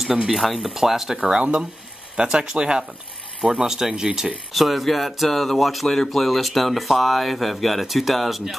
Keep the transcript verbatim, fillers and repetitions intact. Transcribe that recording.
Them behind the plastic around them. That's actually happened. Ford Mustang G T. So I've got uh, the Watch Later playlist down to five. I've got a two thousand